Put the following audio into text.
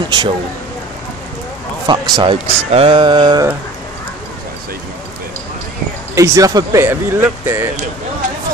Fuck's sakes. Easing up a bit. Have you looked at it?